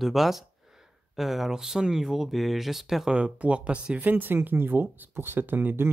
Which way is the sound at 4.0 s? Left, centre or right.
Right.